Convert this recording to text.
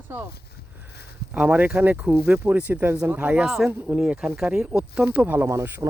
আমার এখানে খুবই পরিচিত একজন ভাই আছেন, উনি এখানকারই অত্যন্ত ভালো মানুষ।